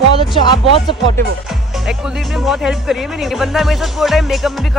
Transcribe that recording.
बहुत अच्छा, आप बहुत सपोर्टिव हो। लाइक कुलदीप ने बहुत हेल्प करी है मेरी। ये बंदा मेरे साथ पूरा टाइम मेकअप में भी।